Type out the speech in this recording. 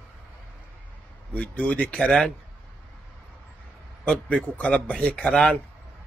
Way doodi karaan, cod bay ku kala baxi karaan.